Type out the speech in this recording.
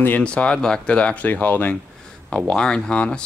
On the inside, like that are actually holding a wiring harness.